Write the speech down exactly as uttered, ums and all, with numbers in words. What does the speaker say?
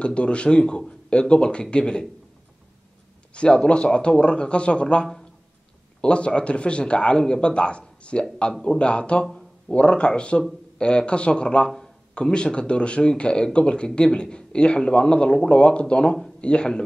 Doorashooyinku ee gobolka Gabiley. Si aad ula socoto wararka kasoo kordha, la soco telefishinka caalamiga Badda Cas si aad u dhaahato wararka cusub ee kasoo kordha komishanka doorashooyinka ee gobolka Gabiley iyo xildhibaanada lagu dhawaaqi doono iyo xildhibaan.